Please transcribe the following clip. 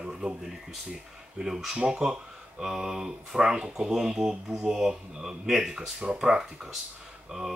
Ir daug dalykų jisai vėliau išmoko. Franco Columbu buvo medikas, chiropraktikas.